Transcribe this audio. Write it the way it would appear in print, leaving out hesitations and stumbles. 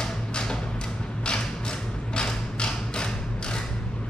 (no speech)